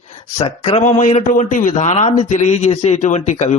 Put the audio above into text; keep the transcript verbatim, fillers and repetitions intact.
సక్రమమైనటువంటి విధానాన్ని తెలియజేసేటువంటి కవి.